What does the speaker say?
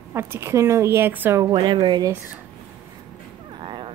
Articuno EX or whatever it is. I don't